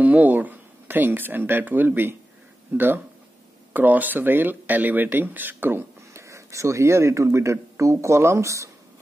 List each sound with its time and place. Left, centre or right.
0.0 s speech: right
3.7 s speech: right